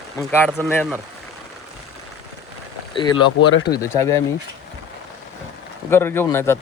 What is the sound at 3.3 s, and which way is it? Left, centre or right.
Speech, left.